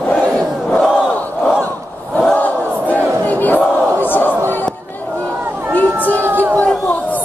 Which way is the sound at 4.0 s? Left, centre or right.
Left.